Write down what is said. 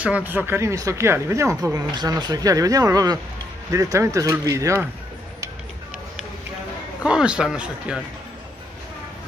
Quanto sono carini questi occhiali, vediamo un po' come stanno questi occhiali, vediamolo proprio direttamente sul video. Come stanno questi occhiali?